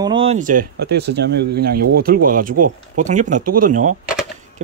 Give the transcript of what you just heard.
경우는 이제 어떻게 쓰냐면 여기 그냥 요거 들고 와가지고 보통 옆에 놔두거든요. 이렇게.